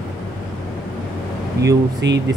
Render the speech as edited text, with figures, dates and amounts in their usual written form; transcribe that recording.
You see this.